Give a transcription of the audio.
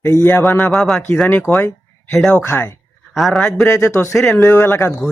এই ইয়াবানা বাবা কি জানি কয়, হেডাও খায়। আর রাত বিরাইতে তো সেরেন লয়েও এলাকাত ঘুরে।